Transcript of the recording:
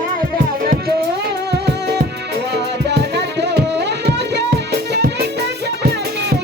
वादा न तो, वादा न तो मुझे।